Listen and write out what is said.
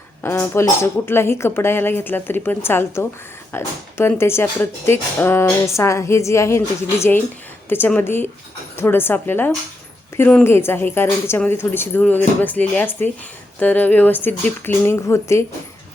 Polyester कुठलाही कपडा ह्याला घेतला तरी पण चालतो. पण त्याच्या प्रत्येक हे जे आहे ना त्याची डिझाईन, त्याच्यामध्ये थोडंसं आपल्याला फिरवून घ्यायचं आहे, कारण त्याच्यामध्ये थोडीशी धूळ वगैरे बसलेली असते, तर व्यवस्थित डीप क्लिनिंग होते.